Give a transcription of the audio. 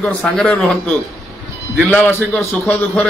ସାଙ୍ଗରେ ରୁହନ୍ତୁ, ଜିଲ୍ଲାବାସୀଙ୍କର ସୁଖ ଦୁଃଖରେ।